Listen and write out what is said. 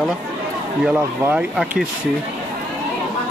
E ela vai aquecer.